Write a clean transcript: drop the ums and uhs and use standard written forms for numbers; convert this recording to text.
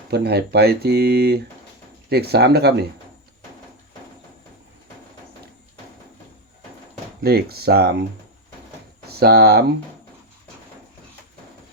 เพิ่นให้ไปที่ เลข3นะครับนี่ เลข3 3